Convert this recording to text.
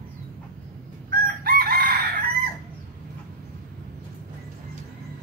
(no speech)